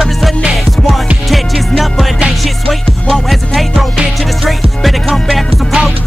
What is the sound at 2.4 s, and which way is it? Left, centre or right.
Music, centre.